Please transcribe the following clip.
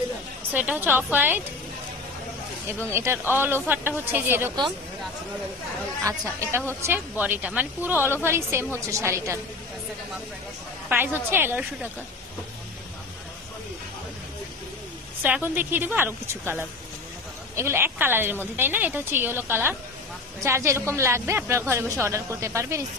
So এটা হচ্ছে off white এবং এটার অল ওভারটা হচ্ছে যে এরকম। আচ্ছা, এটা হচ্ছে বডিটা, মানে পুরো অল ওভারই সেম হচ্ছে শাড়িটার। প্রাইস হচ্ছে 1100 টাকা। সো এখন দেখিয়ে দেবো আরো কিছু কালার। এগুলো এক কালারের মধ্যে, তাই না? এটা হচ্ছে ইয়েলো কালার। যার যেরকম লাগবে আপনার ঘরে বসে অর্ডার করতে পারবেন।